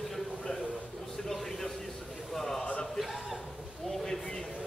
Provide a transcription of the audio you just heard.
Quel problème? Ou c'est notre exercice qui n'est pas adapté, ou on réduit.